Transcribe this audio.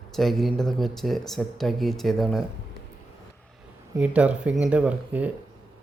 ചകിരിന്റെതൊക്കെ വെച്ച് സെറ്റാക്കി ചെയ്താണ്. ഈ ടർഫിങ്ങിന്റെ വർക്ക്.